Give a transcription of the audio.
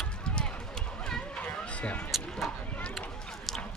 แซ่บ